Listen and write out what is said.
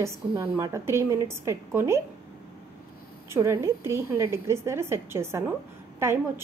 చేసుకున్నాను అనమాట. 3 మినిట్స్ పెట్టుకొని చూడండి, 300 డిగ్రీస్ దగ్గర సెట్ చేశాను. టైం వచ్చి.